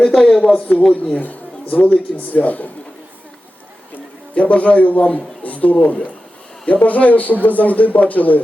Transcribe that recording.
Вітаю вас сьогодні з великим святом. Я бажаю вам здоров'я. Я бажаю, щоб ви завжди бачили.